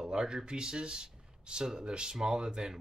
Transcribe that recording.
Larger pieces so that they're smaller than